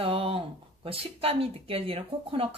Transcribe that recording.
그 식감이 느껴지는 코코넛.